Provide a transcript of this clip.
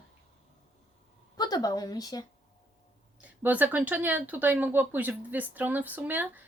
Podobało mi się. Bo zakończenie tutaj mogło pójść w dwie strony w sumie.